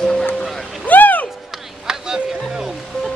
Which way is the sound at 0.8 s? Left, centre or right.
Left.